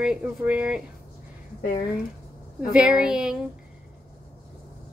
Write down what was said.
Varying.